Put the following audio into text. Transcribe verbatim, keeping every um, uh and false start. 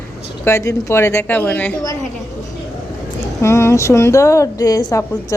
কয়দিন পরে দেখাবো না। হুম, সুন্দর ড্রেস আপুর।